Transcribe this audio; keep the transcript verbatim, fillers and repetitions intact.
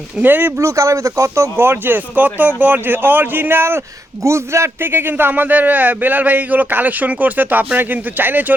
Navy blue colour ভিতরে কত gorgeous, কত গর্জেস। অরিজিনাল গুজরাট থেকে কিন্তু আমাদের আহ, বেলাল ভাই এইগুলো কালেকশন করছে। তো আপনারা কিন্তু চাইলে চলে।